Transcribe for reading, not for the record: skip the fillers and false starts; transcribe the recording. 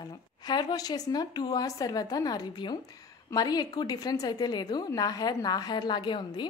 Hair wash చేసిన 2 hours తర్వాత నా రివ్యూ. మరీ ఎక్కువ డిఫరెన్స్ అయితే లేదు, నా హెయిర్ నా హెయిర్ లాగే ఉంది.